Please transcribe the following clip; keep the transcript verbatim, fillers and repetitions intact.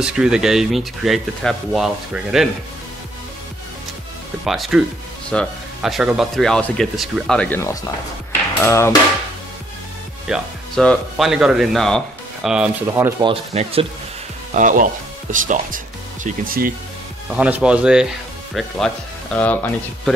Screw they gave me to create the tap while screwing it in. Goodbye screw. So I struggled about three hours to get the screw out again last night. Um, yeah, so finally got it in now. Um, so the harness bar is connected. Uh, well, the start. So you can see the harness bar is there, brake light. Um, I need to put